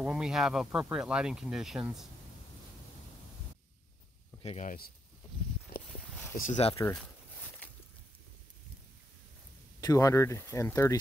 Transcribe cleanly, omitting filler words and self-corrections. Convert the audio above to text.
When we have appropriate lighting conditions. Okay guys, this is after 230